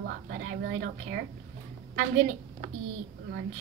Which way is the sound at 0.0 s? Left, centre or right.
Right.